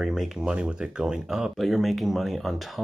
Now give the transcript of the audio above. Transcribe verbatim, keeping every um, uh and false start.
Are you making money with it going up, but you're making money on top.